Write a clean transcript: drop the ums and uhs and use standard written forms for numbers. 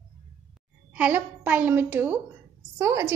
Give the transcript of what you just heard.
Hello pile number 2। So আজি।